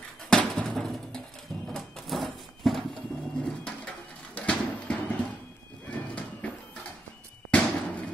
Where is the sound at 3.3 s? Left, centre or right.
Centre.